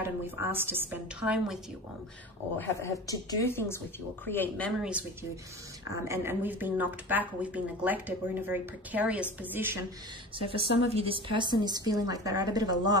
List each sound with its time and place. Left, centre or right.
0.0 s speech: centre
2.6 s a woman's voice: centre
6.0 s speech: centre
10.9 s speech: right